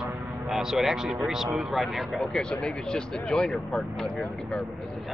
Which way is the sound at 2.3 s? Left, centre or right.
Centre.